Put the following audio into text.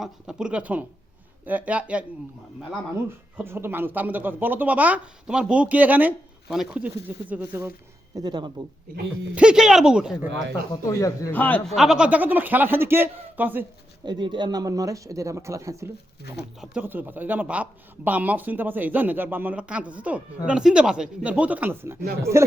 পুরো শোনো, মেলা মানুষ, শত শত মানুষ, তার মধ্যে বলো তো বাবা তোমার বউ কে এখানে? অনেক খুঁজে খুঁজে খুঁজে খুঁজে, এই যেটা আমার বউ, ঠিকই আর বউ ওটা। কত হ্যাঁ, আবার দেখো তোমার খেলার সাথে কে কছে, এই যে এটা এর নাম নরেশ, এই যে এটা আমার খেলা খাচ্ছিল। তখন ধরতে করতে পারছে এটা আমার বাপ, বাপ মা চিনতে পারছে, এই জন্য যার বাপ মা কাঁদতেছে তো ওটা চিনতে পারছে, বউ তো কাঁদতেছে না, ছেলে।